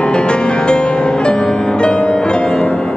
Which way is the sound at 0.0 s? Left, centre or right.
Left.